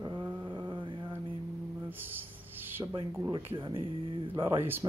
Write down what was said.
يعني شبا نقول لك، يعني لا راه يسمع.